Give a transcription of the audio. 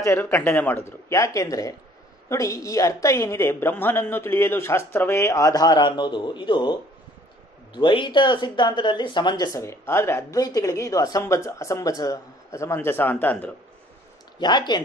ಆಚಾರ್ಯರು ಖಂಡನೆ ಮಾಡಿದ್ರು. ಯಾಕೆಂದರೆ ನೋಡಿ, ಈ ಅರ್ಥ ಏನಿದೆ, ಬ್ರಹ್ಮನನ್ನು ತಿಳಿಯಲು ಶಾಸ್ತ್ರವೇ ಆಧಾರ ಅನ್ನೋದು, ಇದು ದ್ವೈತ ಸಿದ್ಧಾಂತದಲ್ಲಿ ಸಮಂಜಸವೇ. ಆದರೆ ಅದ್ವೈತಿಗಳಿಗೆ ಇದು ಅಸಮಂಜಸ ಅಂತ ಅಂದರು. ಯಾಕೆ?